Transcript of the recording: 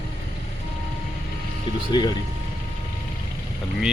ही दुसरी गाडी आणि मी.